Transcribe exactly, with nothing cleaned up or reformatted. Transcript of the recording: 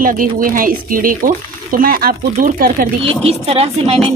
लगे हुए हैं इस कीड़े को। तो मैं आपको दूर कर कर दी ये किस तरह से मैंने।